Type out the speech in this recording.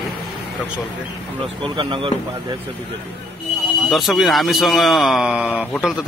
रक्सौल के? हम रक्सौल का नगर उपाध्यक्ष बीजेपी। दर्शकवृन्द, हामीसँग होटल तथा।